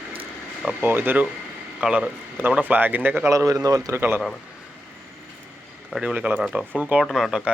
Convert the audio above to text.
അപ്പോൾ ഇതൊരു കളറ്, നമ്മുടെ ഫ്ലാഗിന്റെയൊക്കെ കളർ വരുന്ന പോലത്തെ ഒരു കളറാണ്. അടിപൊളി കളറാട്ടോ. ഫുൾ കോട്ടൺ ആട്ടോ.